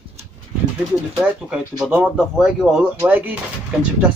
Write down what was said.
في الفيديو اللي فات، وكانت بنضف واجي وأروح واجي، كانش بتحصل.